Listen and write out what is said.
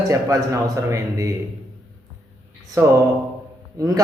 చెప్పాల్సిన అవసరం ఏంది? సో ఇంకా.